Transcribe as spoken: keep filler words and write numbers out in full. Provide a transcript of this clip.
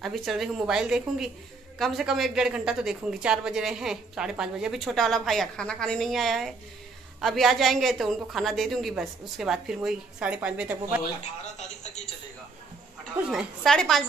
अभी चल रही हूँ मोबाइल देखूंगी, कम से कम एक डेढ़ घंटा तो देखूंगी। चार बज रहे हैं, साढ़े पाँच बजे। अभी छोटा वाला भाई खाना खाने नहीं आया है, अभी आ जाएंगे तो उनको खाना दे दूंगी बस। उसके बाद फिर वही साढ़े पाँच बजे तक मोबाइल, कुछ नहीं, साढ़े पाँच।